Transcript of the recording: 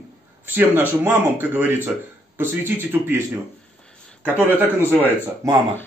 Всем нашим мамам, как говорится, посвятить эту песню, которая так и называется «Мама».